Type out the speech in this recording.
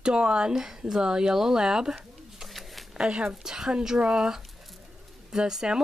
Dawn, the yellow lab. I have Tundra, the